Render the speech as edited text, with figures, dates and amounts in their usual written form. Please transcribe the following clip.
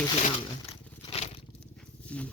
พี่น้องเอ้ย